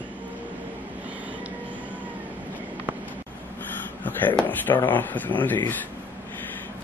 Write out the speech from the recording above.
Okay, we're going to start off with one of these.